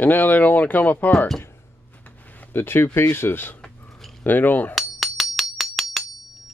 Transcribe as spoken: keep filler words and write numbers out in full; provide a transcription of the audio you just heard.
And now they don't want to come apart. The two pieces. They don't.